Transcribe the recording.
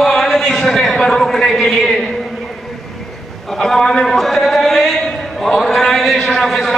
आलमी सतह पर रोकने के लिए अक़वाम मुत्तहिदा में ऑर्गेनाइजेशन ऑफ।